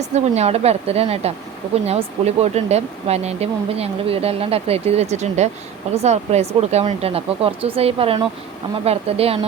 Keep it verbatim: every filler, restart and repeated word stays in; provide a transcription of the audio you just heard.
ഇന്ന് കുഞ്ഞാവിടെ ബർത്ത്ഡേ ആണ് കേട്ടോ. അപ്പോൾ കുഞ്ഞാവ് സ്കൂളിൽ പോയിട്ടുണ്ട്. വന്നതിന്റെ മുമ്പ് ഞങ്ങൾ വീടെല്ലാം ഡെക്കറേറ്റ് ചെയ്ത് വെച്ചിട്ടുണ്ട്. അവൾക്ക് സർപ്രൈസ് കൊടുക്കാൻ വേണ്ടിയിട്ടാണ്. അപ്പോൾ കുറച്ച് ദിവസമായി പറയണു, അമ്മ ബർത്ത്ഡേ ആണ്.